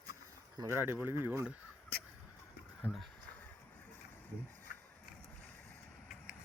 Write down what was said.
നമുക്കൊരു അടിപൊളി വ്യൂ ഉണ്ട്. കണ്ടോ?